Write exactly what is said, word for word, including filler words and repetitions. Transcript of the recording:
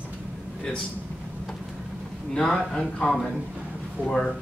It's not uncommon for